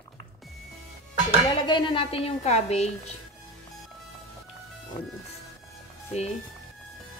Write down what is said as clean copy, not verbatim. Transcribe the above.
So, ilalagay na natin yung cabbage. See?